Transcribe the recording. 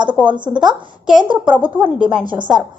ఆదుకోవాల్సిందిగా కేంద్ర ప్రభుత్వాన్ని డిమాండ్ చేశారు.